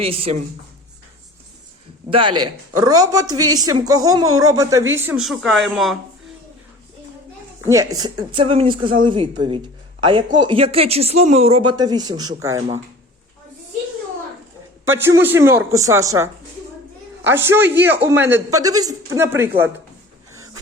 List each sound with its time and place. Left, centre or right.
0.0 s speech: right
2.0 s speech: right; by 6.0 s centre
7.6 s speech: centre
14.8 s speech: centre